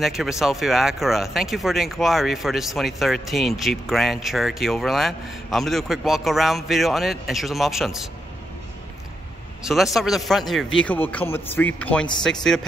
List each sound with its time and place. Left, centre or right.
0.0 s speech: centre
9.6 s a man's voice: centre